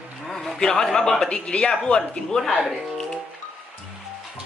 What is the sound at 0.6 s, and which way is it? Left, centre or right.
Speech, centre.